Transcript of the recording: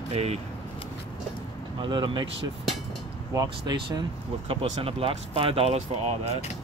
My little makeshift wok station with a couple of cinder blocks, $5 for all that.